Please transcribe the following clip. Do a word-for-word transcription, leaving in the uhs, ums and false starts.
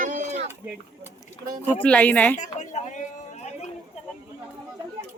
खूप लाईन आहे.